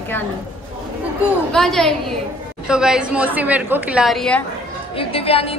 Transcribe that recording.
क्या नहीं कुकू कहाँ जाएगी? तो गाइस मौसी मेरे को खिला रही है। दिव्यानी।